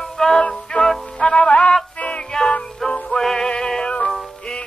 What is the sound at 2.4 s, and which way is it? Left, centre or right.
Music, left.